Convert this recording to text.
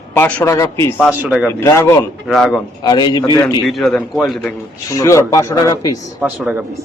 500 টাকা পিস। 500 টাকা piece. Dragon. Dragon. আর এই যে বিউটি। বিউটিটা দেন, কোয়ালিটি দেখেন সুন্দর। শিওর, 500 টাকা পিস। 500 টাকা পিস।